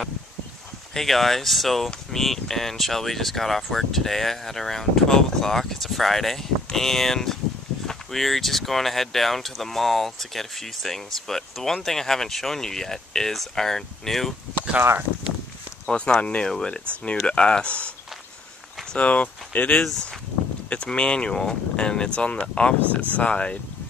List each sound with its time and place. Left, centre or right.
0.9 s speech: centre
15.9 s speech: centre
18.9 s speech: left
19.7 s speech: centre